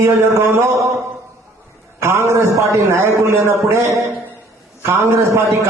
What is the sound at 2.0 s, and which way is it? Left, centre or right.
A man's voice, right.